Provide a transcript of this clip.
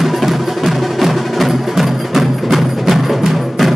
(no speech)